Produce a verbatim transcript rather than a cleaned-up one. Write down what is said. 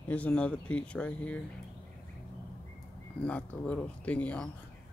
Here's another peach right here. I knocked the little thingy off.